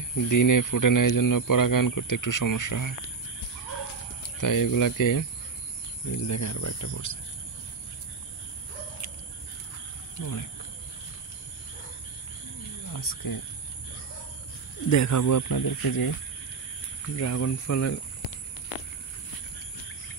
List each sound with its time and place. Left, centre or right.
0.1 s speech: left
4.4 s speech: left
10.1 s speech: left
12.9 s speech: left
14.9 s speech: left
17.1 s speech: left